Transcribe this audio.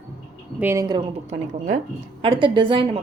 வேணுங்கிறவங்க புக் பண்ணிக்கோங்க. அடுத்த டிசைன் நம்ம.